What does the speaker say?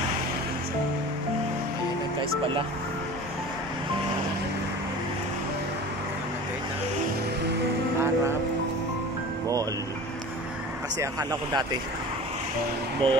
Ayan na guys pala. Nakalagay na Arab Mall. Kasi akala ko dati MOA.